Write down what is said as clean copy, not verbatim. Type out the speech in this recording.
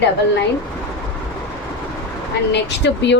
99. And next.